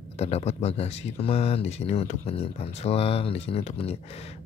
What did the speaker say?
Terdapat bagasi teman, di sini untuk menyimpan selang, di sini untuk